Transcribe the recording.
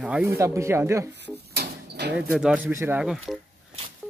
है उता बसिया हुन्थ्यो। ए त्यो जर्सी बिर्सेर आएको।